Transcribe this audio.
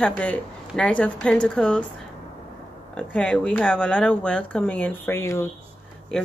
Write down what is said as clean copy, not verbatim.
Have the Knight of Pentacles. Okay, we have a lot of wealth coming in for you. You're